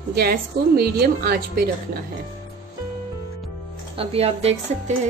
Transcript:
Gas को medium आंच पे रखना है। अभी आप देख सकते हैं।